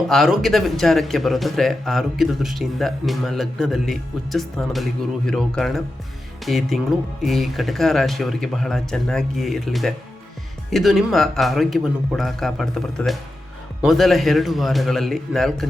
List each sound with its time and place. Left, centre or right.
0.1 s speech: centre